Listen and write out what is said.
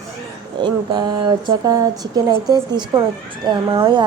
ఇంకా వచ్చాక చికెన్ అయితే తీసుకొని మావయ్య.